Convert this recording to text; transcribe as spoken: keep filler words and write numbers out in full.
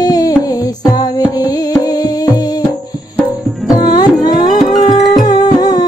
Savare. Kanha.